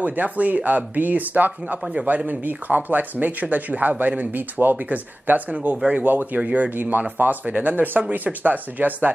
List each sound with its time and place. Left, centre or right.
0.0 s speech: right